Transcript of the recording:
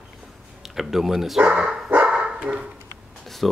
Abdomen as well. So